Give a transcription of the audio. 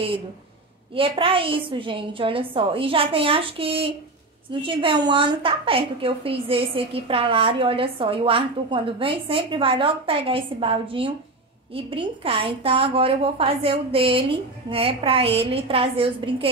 E é pra isso, gente, olha só. E já tem, acho que, se não tiver um ano, tá perto que eu fiz esse aqui pra Lara, e olha só. E o Arthur, quando vem, sempre vai logo pegar esse baldinho e brincar. Então, agora eu vou fazer o dele, né, pra ele trazer os brinquedos.